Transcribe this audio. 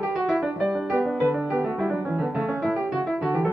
(no speech)